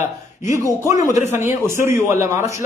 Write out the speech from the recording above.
يجوا كل المديرين الفنيين اوسوريو ولا ما أعرفش.